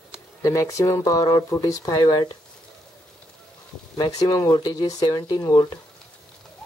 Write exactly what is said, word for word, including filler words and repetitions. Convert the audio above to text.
The maximum power output is five watt. Maximum voltage is seventeen volt.